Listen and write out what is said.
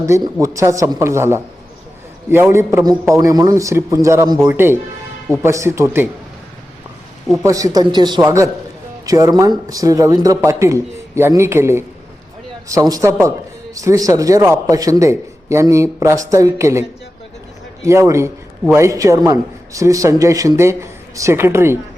दिन उत्साहात संपन्न झाला. यावेळी प्रमुख पाहुणे म्हणून श्री पुंजाराम भोयटे उपस्थित होते. उपस्थितांचे स्वागत चेअरमन श्री रवींद्र पाटील यांनी केले. संस्थापक श्री सर्जेराव आप्पा शिंदे यांनी प्रास्ताविक केले. यावेळी vice chairman Shri Sanjay Shinde, secretary.